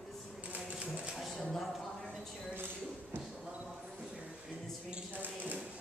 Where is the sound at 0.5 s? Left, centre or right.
Right.